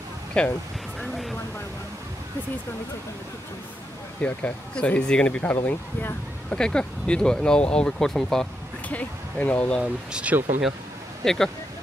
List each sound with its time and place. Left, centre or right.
0.3 s speech: centre
1.0 s a sound: centre
4.2 s speech: left
6.5 s speech: centre
8.8 s speech: left
10.3 s speech: right
11.2 s speech: centre